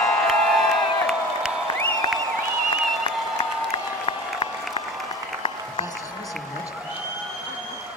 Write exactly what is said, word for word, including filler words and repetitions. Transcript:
The fastest missile yet.